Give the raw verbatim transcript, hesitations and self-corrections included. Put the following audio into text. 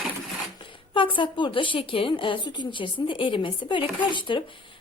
Maksat burada şekerin e, sütün içerisinde erimesi. Böyle karıştırıp